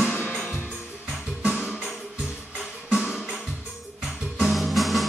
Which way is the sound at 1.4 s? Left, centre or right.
Centre.